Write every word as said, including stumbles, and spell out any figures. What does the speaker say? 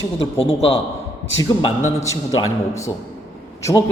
친구들 번호가 지금 만나는 친구들 아니면 없어. 중학교.